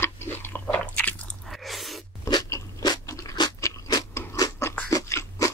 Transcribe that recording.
(no speech)